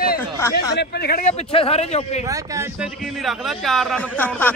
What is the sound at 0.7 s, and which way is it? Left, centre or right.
A man's voice, left.